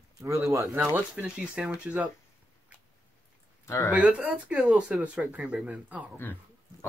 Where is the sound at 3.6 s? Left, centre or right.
Left.